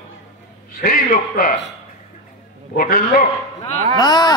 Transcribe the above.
সেই লোকটা ভোটের লোক? না।